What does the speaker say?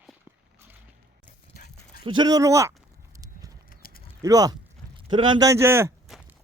두철이 놀러 와. 이리 와. 들어간다 이제.